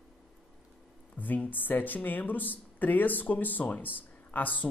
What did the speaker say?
27 membros, 3 comissões.